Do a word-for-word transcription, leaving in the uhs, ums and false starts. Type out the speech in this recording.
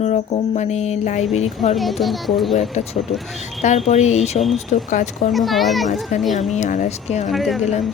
রকম মানে লাইব্রেরি ঘর মতন করব একটা ছোট। তারপরে এই সমস্ত কাজকর্ম হওয়ার মাঝখানে আমি আরাসকে আনতে গেলাম।